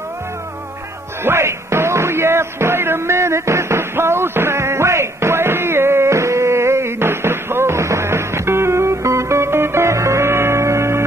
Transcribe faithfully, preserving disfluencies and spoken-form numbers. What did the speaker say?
Wait! Oh yes, wait a minute, Mister Postman. Wait! Wait, Mister Postman.